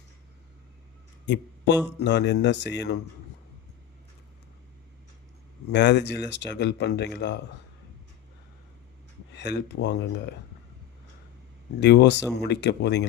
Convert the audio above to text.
இப்போ நான் என்ன செய்யணும்? மேரேஜில் ஸ்ட்ரகிள் பண்ணுறீங்களா? ஹெல்ப் வாங்குங்க. டிவோர்ஸை முடிக்க போகிறீங்களா?